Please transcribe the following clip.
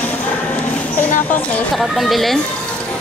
Okay na ako. May isa ko pang bilhin.